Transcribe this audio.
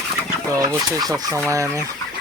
তো অবশ্যই সব সময় আমি